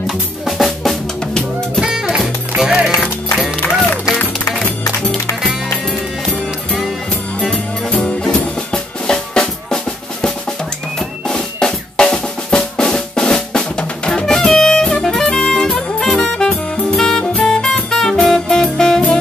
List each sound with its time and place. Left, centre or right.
0.5 s drum: centre
1.8 s music: centre
3.6 s music: left
7.3 s music: centre
11.0 s drum: centre
14.2 s music: centre
16.9 s saxophone: centre
17.2 s music: left